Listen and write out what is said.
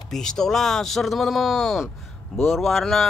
Pistol laser teman-teman, berwarna